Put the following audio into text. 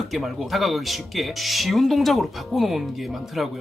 어렵게 말고 다가가기 쉽게 쉬운 동작으로 바꿔놓은 게 많더라고요.